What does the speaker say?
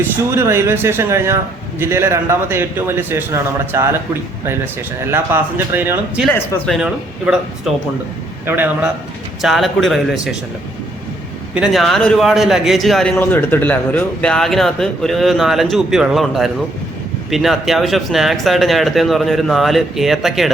Thrissur railway station കഴിഞ്ഞാൽ ജില്ലയിലെ രണ്ടാമത്തെ ഏറ്റവും വലിയ സ്റ്റേഷനാണ് നമ്മുടെ ചാലക്കുടി റെയിൽവേ സ്റ്റേഷൻ. എല്ലാ പാസഞ്ചർ ട്രെയിനുകളും ചില എക്സ്പ്രസ് ട്രെയിനുകളും ഇവിടെ സ്റ്റോപ്പുണ്ട്. എവിടെയാണ്? നമ്മുടെ ചാലക്കുടി റെയിൽവേ സ്റ്റേഷനിൽ. പിന്നെ ഞാൻ ഒരുപാട് ലഗേജ് കാര്യങ്ങളൊന്നും എടുത്തിട്ടില്ലായിരുന്നു. ഒരു ബാഗിനകത്ത് ഒരു 4-5 കുപ്പി വെള്ളം ഉണ്ടായിരുന്നു. പിന്നെ അത്യാവശ്യം സ്നാക്സ് ആയിട്ട് ഞാൻ എടുത്തതെന്ന് പറഞ്ഞ ഒരു 4 ഏത്തക്ക.